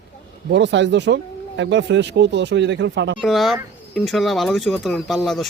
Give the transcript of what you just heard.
বড় সাইজ দর্শক, একবার ফ্রেশ কবুতর দর্শক। এই যে দেখেন ফাটা, আপনারা ইনশাল্লাহ ভালো কিছু করতে পারবেন পাল্লা দর্শক।